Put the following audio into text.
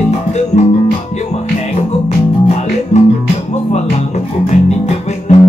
හිත නුඹ මගේම හැංගු. අලේ නුඹටම වලංගු මැණික වෙන්න.